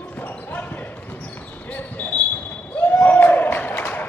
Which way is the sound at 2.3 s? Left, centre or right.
Left.